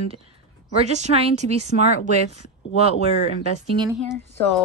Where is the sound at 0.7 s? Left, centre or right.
Centre.